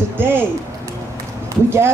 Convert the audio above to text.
Today, we gather.